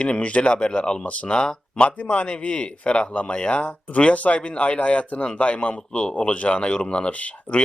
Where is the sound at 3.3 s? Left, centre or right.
Left.